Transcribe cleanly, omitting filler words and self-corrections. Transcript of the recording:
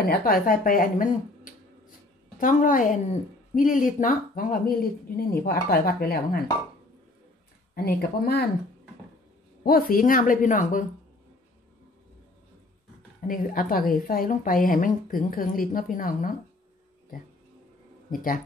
อันนี้อาต้อยใส่ไป อันนี้มัน 200 มิลลิลิตรเนาะ 200 มิลลิลิตรอยู่ในนี่ เพราะอาต้อยวัดไปแล้วว่างั้น อันนี้ก็ประมาณ โอ้ สีงามเลยพี่น้องเบิ่ง อันนี้อาต้อยก็ใส่ลงไปให้มันถึงครึ่งลิตรเนาะพี่น้องเนาะ จ้ะ นี่จ้ะ